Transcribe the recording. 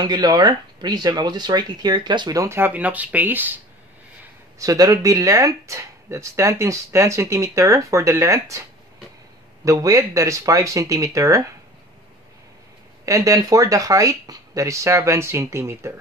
Triangular prism. I will just write it here, class. We don't have enough space. So that would be length, that's 10 centimeter for the length. The width, that is 5 centimeter. And then for the height, that is 7 centimeter.